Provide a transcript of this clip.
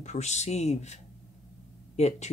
Perceive it to